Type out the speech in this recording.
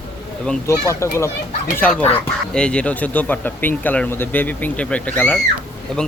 এবং দোপাট্টাগুলো বিশাল বড়। এই যেটা হচ্ছে দোপাট্টা, পিঙ্ক কালারের মধ্যে, বেবি পিঙ্ক টাইপের একটা কালার। এবং